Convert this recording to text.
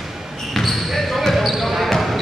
一組嘅動作。